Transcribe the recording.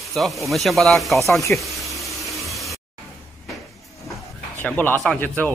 走，我们先把它搞上去。全部拿上去之后。